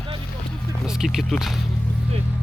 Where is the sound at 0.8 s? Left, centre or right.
Centre.